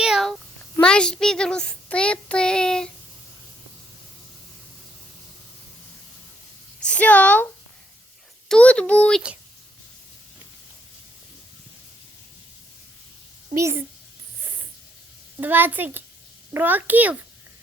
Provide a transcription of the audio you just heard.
Маєш підростити. Все, тут будь. Без 20 років.